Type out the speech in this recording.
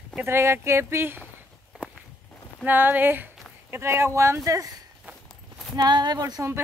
Que traiga kepi, nada de que traiga guantes, nada de bolsón.